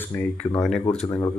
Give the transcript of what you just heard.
സ്നേഹിക്കുന്നു. അതിനെക്കുറിച്ച് നിങ്ങൾക്ക്.